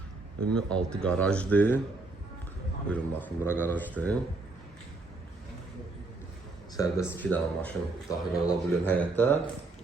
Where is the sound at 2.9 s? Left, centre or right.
Centre.